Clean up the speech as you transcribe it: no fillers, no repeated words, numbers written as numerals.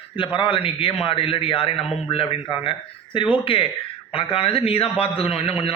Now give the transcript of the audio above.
இல்லை பரவாயில்ல நீ கேம் ஆடு, இல்லடி யாரையும் நம்ப முடியல அப்படின்றாங்க. சரி ஓகே, உனக்கானது நீ தான் பார்த்துக்கணும். இன்னும் கொஞ்சம்.